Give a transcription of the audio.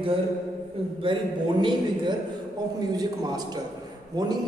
Very bony figure of music master. Bony.